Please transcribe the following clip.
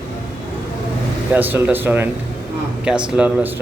Castle restaurant, Castler.